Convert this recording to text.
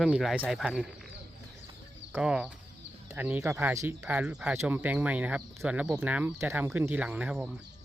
พิ่มอีกหลายสายพันธุ์ ก็ อันนี้ก็พาชมแปลงใหม่นะครับ ส่วนระบบน้ำจะทำขึ้นทีหลังนะครับผม